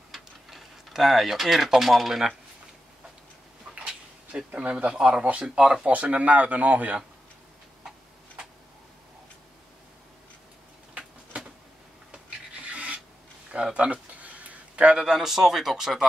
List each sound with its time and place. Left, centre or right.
0.1 s speech: centre
3.7 s a sound: centre
4.5 s speech: right
5.9 s speech: right
12.7 s filing: right
13.5 s speech: centre